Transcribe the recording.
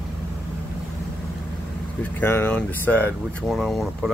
Just kind of undecided which one I want to put